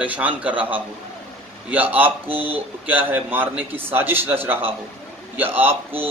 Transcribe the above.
परेशान कर रहा हो, या आपको क्या है मारने की साजिश रच रहा हो, या आपको।